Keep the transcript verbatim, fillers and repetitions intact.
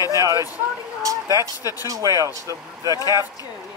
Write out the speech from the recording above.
Now, that's the two whales. The the calf. Two,